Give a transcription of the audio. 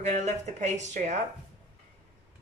We're going to lift the pastry up.